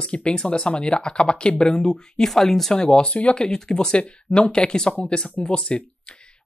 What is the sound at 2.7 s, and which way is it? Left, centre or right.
Speech, centre.